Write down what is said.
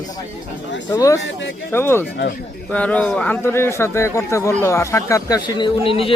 সবুজ সবুজ তো আরো আন্তরিক সাথে করতে বললো, আর সাক্ষাৎকার উনি নিজে।